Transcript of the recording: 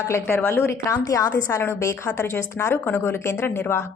Collector Valluru Kranti ఆదేశాలను బేఖాతరు చేస్తున్నారు కొనుగోలు కేంద్ర నిర్వాహకులు.